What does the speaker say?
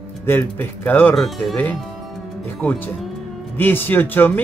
Del Pescador TV, escuchen, 18.000.